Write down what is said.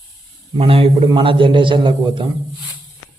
మనం ఇప్పుడు మన జనరేషన్లోకి పోతాం.